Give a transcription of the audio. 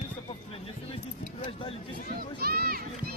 Повторение. Если вы 10 передач дали 10 неточных, то вы ничего не.